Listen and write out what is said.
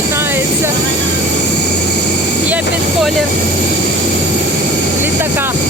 Починається. Я під колір літака.